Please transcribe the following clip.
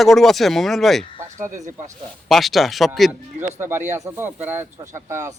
গরু আছে মমিনুল ভাই? পাঁচটা দিয়েছি, পাঁচটা। পাঁচটা সব কি? গৃহস্থ বাড়ি আছে তো প্রায় 6-7টা আছে।